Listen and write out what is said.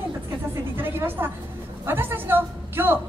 とつけさせていただきました。私たちの今日。